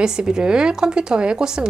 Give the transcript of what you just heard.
USB를 컴퓨터에 꽂습니다.